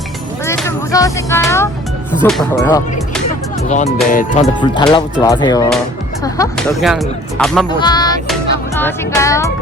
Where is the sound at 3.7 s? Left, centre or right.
Centre.